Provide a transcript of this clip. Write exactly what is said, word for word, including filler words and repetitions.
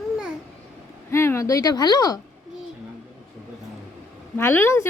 হ্যাঁ মা, দইটা ভালো ভালো লাগছে।